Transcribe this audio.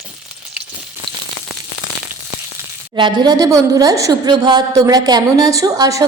রাধে রাধে বন্ধুরা, সুপ্রভাত। তোমরা কেমন আছো? আশা